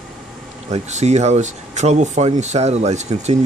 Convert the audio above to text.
Like, see how it's trouble finding satellites. Continue.